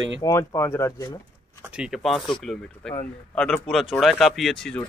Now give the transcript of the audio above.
5-5 राज्य में। ठीक है, 500 किलोमीटर तक। हाँ जी। ऑर्डर पूरा चौड़ा है, काफी अच्छी जोटी।